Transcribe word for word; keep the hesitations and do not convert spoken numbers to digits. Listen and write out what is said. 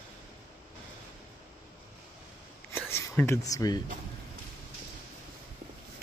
That's fucking sweet.